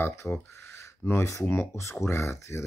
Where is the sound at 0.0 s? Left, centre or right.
Left.